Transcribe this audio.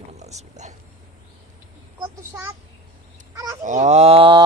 বিসমিল্লাহ। কত স্বাদ। আর।